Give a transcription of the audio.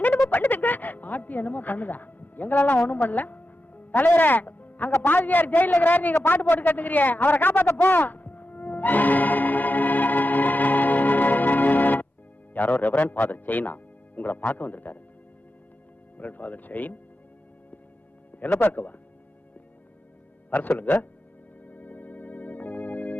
என்னமோ பண்ணுதுங்க. பாட்டு என்னமோ பண்ணுதா? எங்களெல்லாம் ஒண்ணும் பண்ணல. தலைவரே, அங்க பாதிரியார் ஜெயில இருக்கிறாரு, நீங்க பாட்டு போட்டு கட்டுக்கிறீங்க, அவரை காப்பாத்த போ. யாரோ ரெவரண்ட் ஃபாதர் சைனா உங்களை பார்க்க வந்திருக்காரு. Reverend father chain என்ன பார்க்கவா? வர சொல்லுங்க.